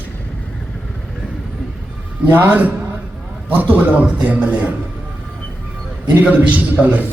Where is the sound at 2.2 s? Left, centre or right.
Right.